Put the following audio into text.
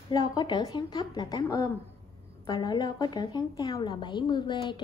Loa có trở kháng thấp là 8 ohm và loại loa có trở kháng cao là 70V.